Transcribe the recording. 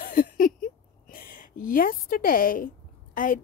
Yesterday, I